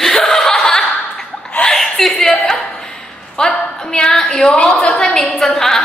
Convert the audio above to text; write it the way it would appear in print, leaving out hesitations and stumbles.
谢谢。我命哟，这在明争哈。